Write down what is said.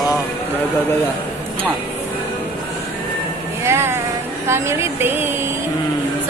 Oh, blah, blah, blah, blah. Mwah. Yeah, family day.